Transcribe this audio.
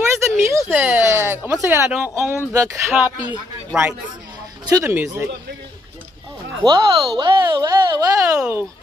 Where's the music? Once again, I don't own the copyrights to the music. Whoa, whoa, whoa, whoa.